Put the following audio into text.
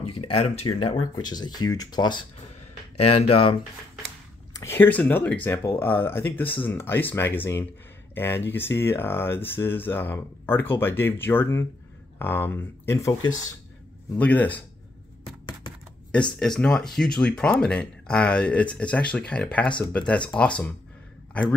You can add them to your network, which is a huge plus. And here's another example. I think this is an Ice magazine, and you can see this is an article by Dave Jordan, InFocus. Look at this. It's not hugely prominent. It's actually kind of passive, but that's awesome.